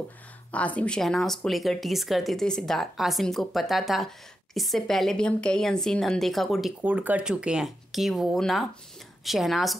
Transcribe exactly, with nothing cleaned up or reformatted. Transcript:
आसिम शहनाज को लेकर टीज करते थे। सिद्धार्थ आसिम को पता था, इससे पहले भी हम कई अनसीन अनदेखा को डिकोड कर चुके हैं कि वो ना शहनाज।